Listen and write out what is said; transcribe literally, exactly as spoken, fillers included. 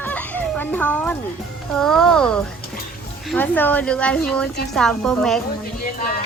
มันฮ้อน โอ้ มาโซดู iPhone สิบสาม Pro Max.